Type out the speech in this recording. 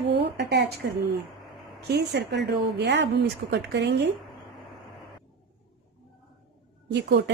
वो अटैच करनी है। कि सर्कल ड्रॉ हो गया, अब हम इसको कट करेंगे। ये कॉटन।